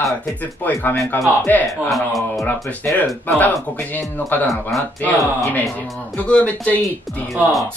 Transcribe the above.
鉄っぽい仮面かぶって、ラップしてる、まあ多分黒人の方なのかなっていうイメージ。曲がめっちゃいいっていう。